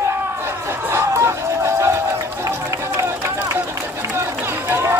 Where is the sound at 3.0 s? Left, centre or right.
Right.